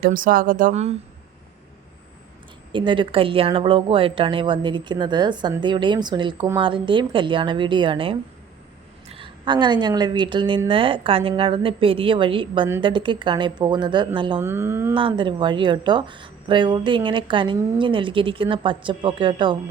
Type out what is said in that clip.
സ്വാഗതം. ഇന്നൊരു കല്യാണ വ്ളോഗുമായിട്ടാണ് വന്നിരിക്കുന്നത്. സന്ധ്യയുടെയും സുനിൽകുമാറിന്റെയും കല്യാണ വീഡിയോ ആണ്. അങ്ങനെ ഞങ്ങൾ വീട്ടിൽ നിന്ന് കാഞ്ഞങ്ങാട് നിന്ന് പെരിയ വഴി ബന്തടുക്കേക്കാണ് പോകുന്നത്. നല്ല ഒന്നാം തരം വഴി കേട്ടോ. പ്രകൃതി ഇങ്ങനെ കനിഞ്ഞ് നൽകിയിരിക്കുന്ന പച്ചപ്പൊക്കെ കേട്ടോ.